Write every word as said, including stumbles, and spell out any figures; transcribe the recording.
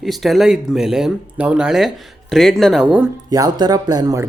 ಇಷ್ಟೆಲ್ಲ ಇದ್ಮೇಲೆ ನಾವು ನಾಳೆ ಟ್ರೇಡ್ನ ನಾವು ಯಾವ ಥರ ಪ್ಲ್ಯಾನ್ ಮಾಡಬೇಕು?